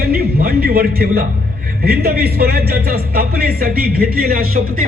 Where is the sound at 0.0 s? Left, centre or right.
Right.